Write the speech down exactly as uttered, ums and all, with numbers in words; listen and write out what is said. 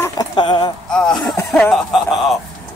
Oh.